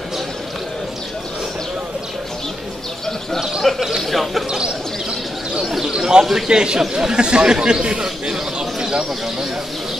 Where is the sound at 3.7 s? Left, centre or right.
Centre.